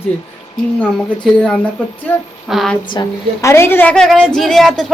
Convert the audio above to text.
আমাকে ছেড়ে রান্না করছে। আচ্ছা, আর এই যে দেখো এখানে জিরে আর।